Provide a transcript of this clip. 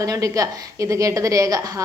പറഞ്ഞുകൊണ്ടിരിക്കുക. ഇത് കേട്ടത് രേഖ.